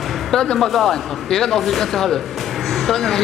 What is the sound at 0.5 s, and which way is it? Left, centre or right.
Speech, centre.